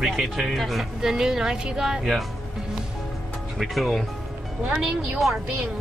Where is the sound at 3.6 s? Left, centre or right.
Centre.